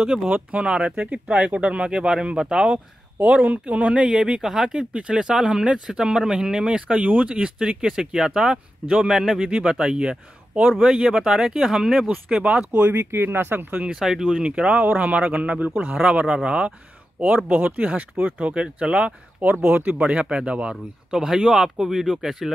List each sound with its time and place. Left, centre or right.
0.0 s speech: centre
0.3 s speech: right
3.2 s speech: right
4.1 s speech: centre
10.8 s speech: centre
12.7 s speech: right
13.9 s speech: centre
14.2 s speech: centre
15.9 s speech: centre
17.5 s speech: right
19.4 s speech: right
20.1 s speech: centre